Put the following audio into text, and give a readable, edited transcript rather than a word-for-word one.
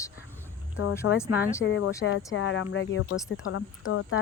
তো সবাই স্নান সেরে বসে আছে আর আমরা গিয়ে উপস্থিত হলাম। তো তার।